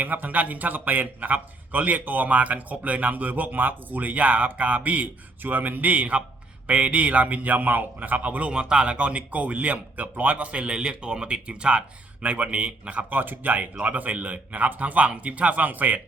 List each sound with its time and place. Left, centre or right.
0.0 s a man's voice: right